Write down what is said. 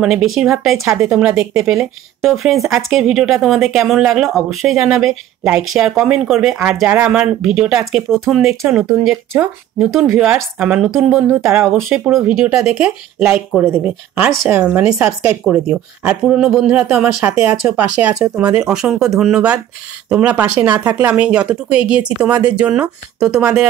মানে বেশিরভাগটাই ছাদে তোমরা দেখতে পেলে। তো ফ্রেন্ডস, আজকের ভিডিওটা তোমাদের কেমন লাগলো অবশ্যই জানাবে, like share comment করবে। আর যারা আমার ভিডিওটা আজকে প্রথম দেখছো, নতুন দেখছো, নতুন ভিউয়ার্স, আমার নতুন বন্ধু, তারা অবশ্যই পুরো ভিডিওটা দেখে লাইক করে দেবে আর মানে সাবস্ক্রাইব করে দিও। আর পুরনো বন্ধুরা তো আমার সাথে আছো, পাশে আছো, তোমাদের অসংখ্য ধন্যবাদ। তোমরা পাশে না থাকলে আমি যতটুকু এগিয়েছি তোমাদের জন্য, তো তোমাদের।